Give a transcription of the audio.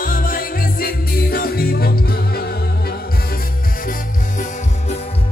Y que sin ti no vivo más.